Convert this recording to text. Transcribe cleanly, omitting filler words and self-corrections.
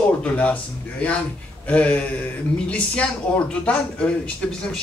Ordu lazım diyor. Yani milisyen ordudan işte bizim.